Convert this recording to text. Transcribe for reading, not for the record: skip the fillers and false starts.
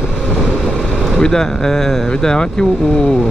O ideal é que o